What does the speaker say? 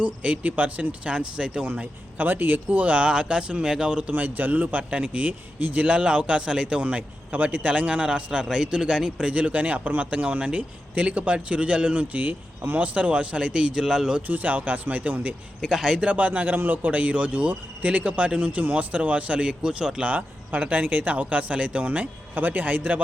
80% chances అయితే ఉన్నాయి. కాబట్టి ఎక్కువగా ఆకాశం మేఘావృతమై జల్లులు పట్టడానికి ఈ జిల్లాల్లో అవకాశాలు అయితే ఉన్నాయి. కాబట్టి తెలంగాణ రాష్ట్ర రైతులు కానీ ప్రజలు కానీ అప్రమత్తంగా ఉండండి. తేలికపాటి చిరుజల్లుల నుంచి మోస్తరు వర్షాలు అయితే ఈ జిల్లాల్లో చూసే అవకాశం అయితే ఉంది. ఇక హైదరాబాద్ నగరంలో కూడా ఈరోజు తేలికపాటి నుంచి మోస్తరు వర్షాలు ఎక్కువ చోట్ల పడటానికి అయితే అవకాశాలు అయితే ఉన్నాయి. కాబట్టి హైదరాబాద్.